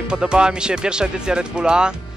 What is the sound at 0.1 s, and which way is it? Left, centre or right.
Speech, right.